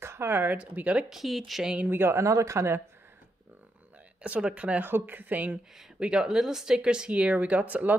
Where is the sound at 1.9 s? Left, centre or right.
Right.